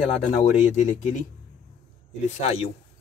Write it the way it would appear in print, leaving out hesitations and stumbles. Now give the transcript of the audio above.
Selada na orelha dele aqui, ele saiu.